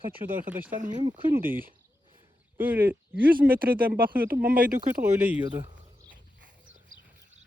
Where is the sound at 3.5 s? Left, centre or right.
Right.